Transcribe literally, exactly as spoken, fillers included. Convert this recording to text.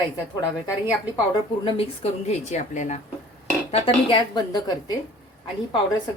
थोडा वेळ, कारण ही आपली पावडर पूर्ण मिक्स करून घ्यायची आपल्याला. तर आता मी गॅस बंद करते आणि ही पावडर सगळी.